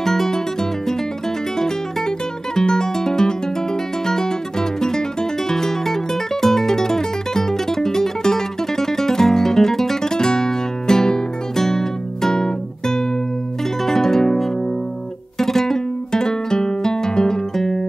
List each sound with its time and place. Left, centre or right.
0.0 s music: centre
10.1 s music: left